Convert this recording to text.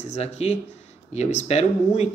Aqui, e eu espero muito.